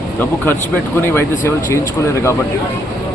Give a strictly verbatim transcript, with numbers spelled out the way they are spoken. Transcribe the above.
డబ్బు ఖర్చు పెట్టుకుని వైద్య సేవలు చేయించుకోలేరు కాబట్టి.